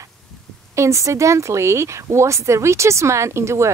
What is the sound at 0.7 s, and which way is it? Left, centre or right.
Speech, right.